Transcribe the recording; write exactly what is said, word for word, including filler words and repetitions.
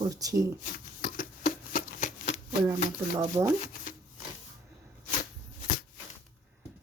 করছি পরিমাণ মতো লবণ।